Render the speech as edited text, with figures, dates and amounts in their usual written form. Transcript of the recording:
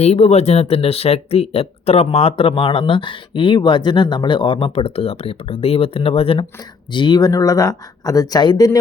ദൈവവചനത്തിന്റെ ശക്തി എത്ര മാത്രമാണെന്ന് ഈ വചനം നമ്മളെ ഓർമ്മപ്പെടുത്തുക. പ്രിയപ്പെട്ട ദൈവത്തിന്റെ വചനം ജീവനുള്ളതാ, അത് ചൈതന്യ.